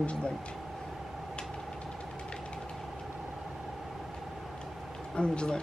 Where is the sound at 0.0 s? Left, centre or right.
Left.